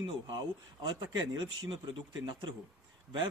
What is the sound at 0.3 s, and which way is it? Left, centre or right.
Speech, right.